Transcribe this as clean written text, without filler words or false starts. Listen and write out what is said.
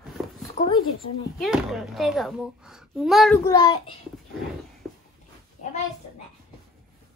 すごいですね。ゆうくんの手がもう埋まるぐらい。やばいっすよね。